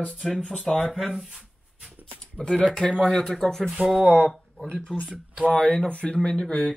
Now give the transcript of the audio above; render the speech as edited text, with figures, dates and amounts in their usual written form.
Lad os tænde for stegepanden. Og det der kamera her, det kan godt finde på at lige pludselig dreje ind og filme ind i væggen.